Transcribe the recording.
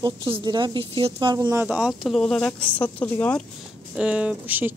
30 lira bir fiyat var. Bunlar da altılı olarak satılıyor. Bu şekilde.